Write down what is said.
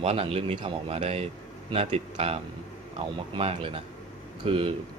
ว่าหนังเรื่องนี้ทำออกมาได้น่าติดตามเอามาก ๆ เลยนะ คือ